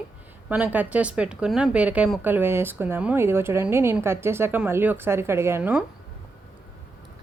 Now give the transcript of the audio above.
మనం కట్ చేసి పెట్టుకున్న బీరకాయ ముక్కలు వేసేసుకుందాము. ఇదిగో చూడండి, నేను కట్ చేశాక మళ్ళీ ఒకసారి కడిగాను.